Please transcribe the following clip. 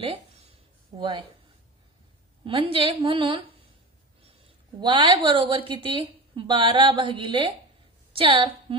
Y. म्हणजे म्हणून Y बरोबर किती? 12 भागिले 4.